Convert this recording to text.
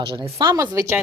Сама звичайна.